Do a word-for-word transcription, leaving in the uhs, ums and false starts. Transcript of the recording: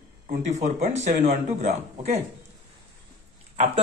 twenty-four point seven one two gram. Okay. After.